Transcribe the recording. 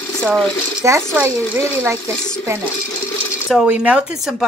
So that's why you really like the spinner. So we melted some butter.